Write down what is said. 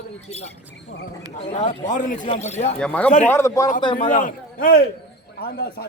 அதனால போறது நிச்சயம் சொல்றியா? என் மகன் போறது போறது என் மகன். ஏய், அந்த.